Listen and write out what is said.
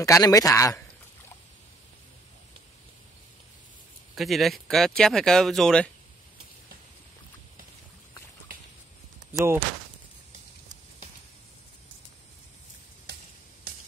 Cá này mới thả. Cái gì đây? Cá chép hay cá rô đây? Rô.